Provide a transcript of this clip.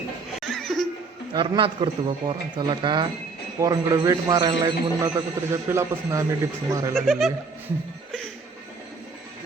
अरे नाद करतो बा पोरांचा का. पोरांकडे वेट मारायला नाहीत म्हणून आता कुत्र्याच्या पिलापासून आम्ही डिप्स मारायला लागले.